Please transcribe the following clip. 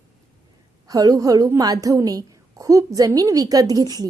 हळूहळू माधवने खूप जमीन विकत घेतली.